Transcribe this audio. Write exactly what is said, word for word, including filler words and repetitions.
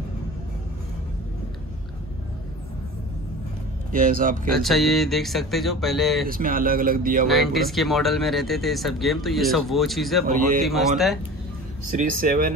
ये ऐसा आप खेल सकते हैं। अच्छा, ये देख सकते हैं जो पहले इसमें अलग अलग दिया हुआ है पूरा। नाइन्टीज़ के मॉडल में रहते थे ये सब गेम, तो ये यस, सब वो चीज़ है, बहुत और ये ऑन ही मस्त है। Series seven.